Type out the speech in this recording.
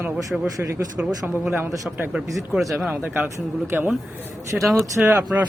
অবশ্যই অবশ্যই রিকোয়েস্ট করবো, সম্ভব হলে আমাদের শপটা একবার ভিজিট করে যাবেন, আমাদের কালেকশনগুলো কেমন সেটা হচ্ছে আপনারা।